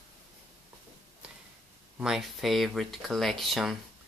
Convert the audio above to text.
My favorite collection.